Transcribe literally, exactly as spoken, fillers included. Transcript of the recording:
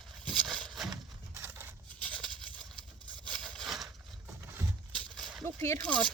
ลูกพีชห่อ